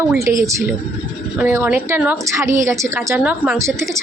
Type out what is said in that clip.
উল্টে গেছিলো, মানে অনেকটা নখ ছাড়িয়ে গেছে, কাঁচা নখ মাংসের থেকে।